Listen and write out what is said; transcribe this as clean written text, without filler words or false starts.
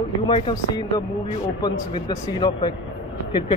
You might have seen the movie opens with the scene of a cricket.